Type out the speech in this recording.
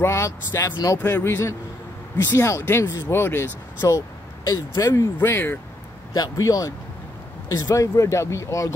Robbed, stabbed for no apparent reason. You see how dangerous this world is. So it's very rare that we are. It's very rare that we are.